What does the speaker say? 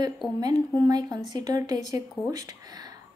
Woman whom I considered as a ghost.